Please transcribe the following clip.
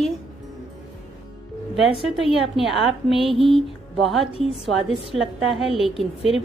वैसे तो ये अपने आप में ही बहुत ही स्वादिष्ट लगता है, लेकिन फिर